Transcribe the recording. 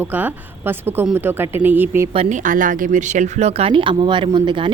ఒక పసుపు కొమ్ముతో కట్టిన ఈ పేపర్ని అలాగే మీరు షెల్ఫ్లో కానీ అమ్మవారి ముందు కానీ.